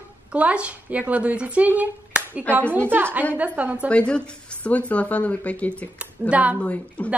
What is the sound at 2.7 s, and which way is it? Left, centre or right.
A woman's voice, right.